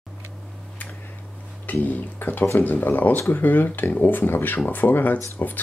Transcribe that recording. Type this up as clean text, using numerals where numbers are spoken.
Die Kartoffeln sind alle ausgehöhlt. Den Ofen habe ich schon mal vorgeheizt auf